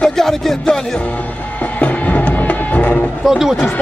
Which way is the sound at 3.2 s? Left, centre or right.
Centre.